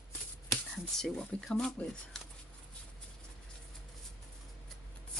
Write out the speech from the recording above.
and see what we come up with.